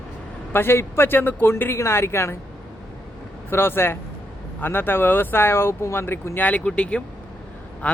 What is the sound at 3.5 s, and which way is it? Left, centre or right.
Speech, left.